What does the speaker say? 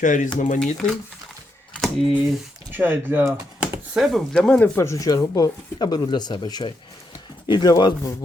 Чай різноманітний. І чай для себе, для мене в першу чергу, бо я беру для себе чай. І для вас.